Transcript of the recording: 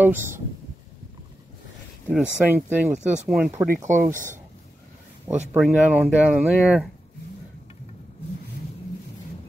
Close. Do the same thing with this one, pretty close. Let's bring that on down in there.